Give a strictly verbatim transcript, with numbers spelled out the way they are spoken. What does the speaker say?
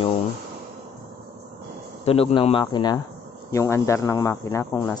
Yung tunog ng makina, yung andar ng makina kung nasa